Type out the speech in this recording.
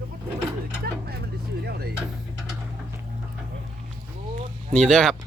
นี่เด้อครับ